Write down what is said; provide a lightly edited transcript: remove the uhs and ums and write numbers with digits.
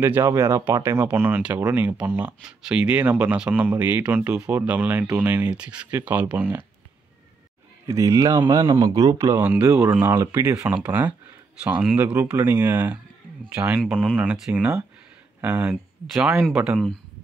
இந்த ஜாப் யாராவது பார்ட் டைமாக பண்ணணும்னு நினச்சா கூட நீங்கள் பண்ணலாம். ஸோ இதே நம்பர், நான் சொன்ன நம்பர் 8124992986க்கு கால் பண்ணுங்கள். இது இல்லாமல் நம்ம குரூப்பில் வந்து ஒரு 4 PDF அனுப்புகிறேன். ஸோ அந்த குரூப்பில் நீங்கள் ஜாயின் பண்ணணும்னு நினச்சிங்கன்னா ஜாயின் பட்டன்.